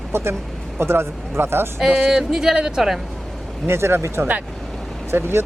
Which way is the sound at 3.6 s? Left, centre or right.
Right.